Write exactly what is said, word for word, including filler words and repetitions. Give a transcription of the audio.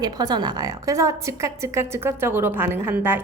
퍼져나가요. 그래서 즉각 즉각 즉각적으로 반응한다.